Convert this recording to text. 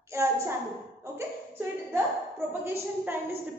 channel. Okay, so the propagation time is